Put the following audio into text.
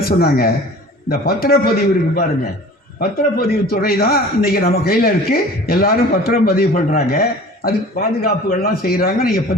சொன்னாங்க, இந்த பத்திரப்பதிவு இருக்கு பாருங்க, பத்திரப்பதிவு துறை தான் இன்றைக்கி நம்ம கையில் இருக்குது. எல்லாரும் பத்திரம் பதிவு பண்ணுறாங்க, அதுக்கு பாதுகாப்புகள்லாம் செய்கிறாங்க. நீங்கள்.